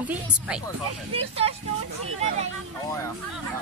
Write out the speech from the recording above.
Spring.